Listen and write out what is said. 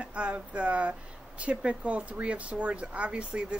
Of the typical Three of Swords. Obviously, this